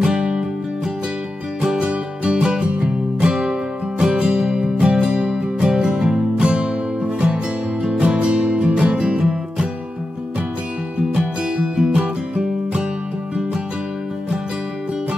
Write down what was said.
(no speech)